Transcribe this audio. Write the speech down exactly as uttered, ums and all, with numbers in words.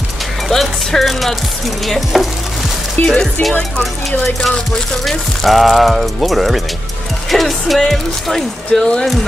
That's her and that's me. You just do like hockey, like uh, voiceovers? Uh, a little bit of everything. His name's like Dylan.